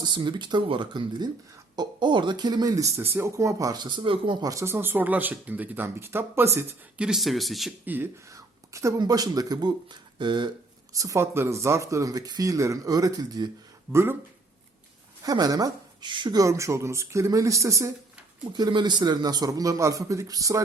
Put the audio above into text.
İsimli bir kitabı var Akın Dil'in. Orada kelime listesi, okuma parçası ve okuma parçasından sorular şeklinde giden bir kitap. Basit, giriş seviyesi için iyi. Kitabın başındaki bu sıfatların, zarfların ve fiillerin öğretildiği bölüm hemen hemen şu görmüş olduğunuz kelime listesi. Bu kelime listelerinden sonra bunların alfabetik sırayla.